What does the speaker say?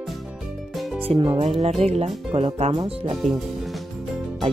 Sin mover la regla, colocamos la pinza.